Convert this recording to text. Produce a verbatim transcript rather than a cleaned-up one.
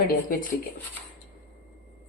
റെഡിയാക്കി വെച്ചിരിക്കാം.